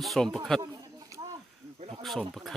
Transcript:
11, vok 11.